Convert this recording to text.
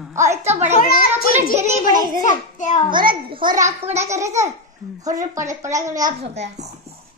और इतना बड़ा कर रहे थे, पूरे दिन ही पढ़ाई कर रहे और रात को पढ़ाई कर रहे थे और पढ़ाई कर आप सो गया।